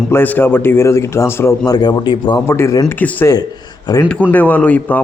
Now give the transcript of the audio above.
Employees కాబట్టి వేరే దగ్గరికి ట్రాన్స్ఫర్ అవుతున్నారు కాబట్టి ఈ ప్రాపర్టీ రెంట్కి ఇస్తే రెంట్కు ఉండే వాళ్ళు ఈ.